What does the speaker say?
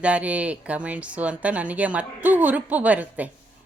Comments ಅಂತ ನನಗೆ ಮತ್ತೂ ಹುರುಪು ಬರುತ್ತೆ.